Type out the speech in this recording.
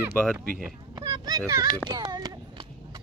ये बहत भी है, देखो पेपर।